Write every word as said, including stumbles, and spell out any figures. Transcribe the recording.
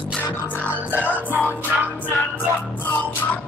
Down I love, down I love.